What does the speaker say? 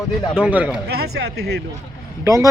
डोंगरगांव। कहाँ से आते हैं ये लोग? डोंगर।